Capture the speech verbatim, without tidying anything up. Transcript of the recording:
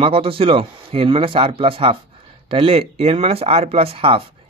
কত ছিল? N minus R plus half. তাহলে N minus R plus half.